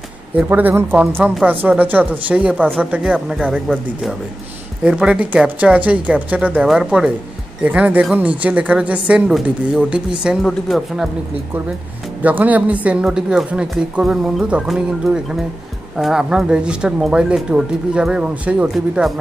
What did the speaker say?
এরপরে দেখুন confirm password আছে, অর্থাৎ সেই পাসওয়ার্ডটাকে আপনাকে আরেকবার দিতে হবে। এরপরে একটি ক্যাপচা আছে, এই ক্যাপচাটা দেওয়ার পরে এখানে দেখুন নিচে লেখা রয়েছে সেন্ড ওটিপি। এই OTP send OTP অপশানে আপনি ক্লিক করবেন। যখনই আপনি সেন্ড ওটিপি অপশানে ক্লিক করবেন বন্ধু, তখনই কিন্তু এখানে আপনার রেজিস্টার্ড মোবাইলে একটি ওটিপি যাবে এবং সেই ওটিপিটা আপনার।